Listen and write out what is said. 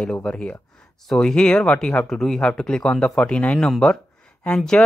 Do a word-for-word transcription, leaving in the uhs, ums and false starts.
Over here. So here what you have to do, you have to click on the forty-nine number and just